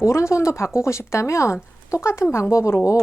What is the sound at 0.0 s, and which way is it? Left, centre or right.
Speech, left.